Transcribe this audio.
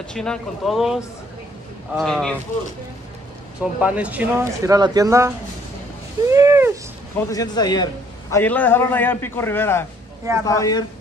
China con todos. Son panes chinos. Ir a la tienda. ¿Cómo te sientes ayer? Ayer la dejaron allá en Pico Rivera. Estaba ayer.